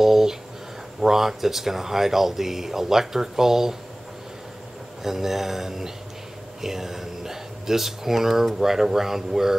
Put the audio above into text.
Rock that's going to hide all the electrical. And then in this corner, right around where